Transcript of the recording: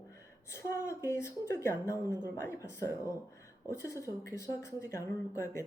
수학이 성적이 안 나오는 걸 많이 봤어요. 어째서 저렇게 수학 성적이 안 오를까?